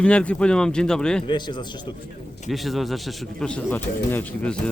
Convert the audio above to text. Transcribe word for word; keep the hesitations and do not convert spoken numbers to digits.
Winerki powiem wam dzień dobry. dwieście za trzy sztuki. dwieście złotych za trzy sztuki. Proszę zobaczyć, winereczki.